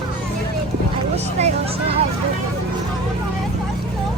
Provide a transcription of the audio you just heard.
I wish they also have.